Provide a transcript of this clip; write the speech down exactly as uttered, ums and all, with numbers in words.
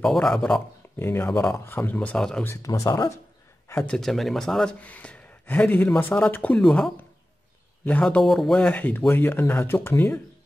Power عبر يعني عبر خمس مسارات أو ست مسارات حتى ثماني مسارات. هذه المسارات كلها لها دور واحد، وهي أنها تقنع.